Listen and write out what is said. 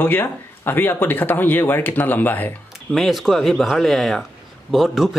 हो गया। अभी आपको दिखाता हूँ ये वायर कितना लंबा है। मैं इसको अभी बाहर ले आया, बहुत धूप।